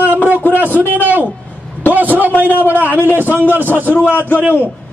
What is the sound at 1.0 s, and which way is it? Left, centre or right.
A man's voice, right.